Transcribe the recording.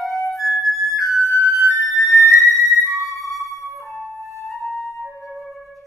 (no speech)